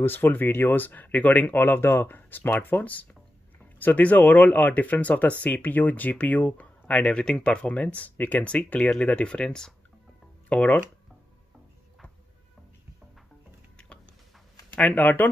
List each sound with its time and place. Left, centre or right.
0.0 s speech: left
14.8 s speech: left